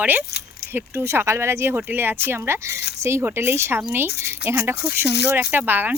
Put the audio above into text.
পরে একটু সকালবেলা যে হোটেলে আছি আমরা, সেই হোটেলেই সামনেই এখানটা খুব সুন্দর একটা বাগান।